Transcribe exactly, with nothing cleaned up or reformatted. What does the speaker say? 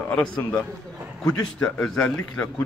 Arasında Kudüs'te özellikle.